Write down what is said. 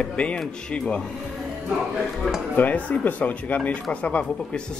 É bem antigo, ó. Então é assim, pessoal. Antigamente passava roupa com esses